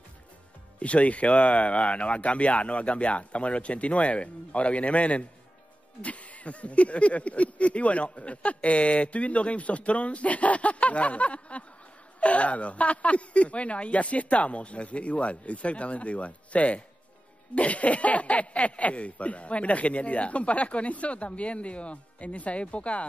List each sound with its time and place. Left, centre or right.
0.7 s speech: left